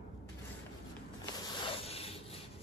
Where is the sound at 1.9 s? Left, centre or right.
Left.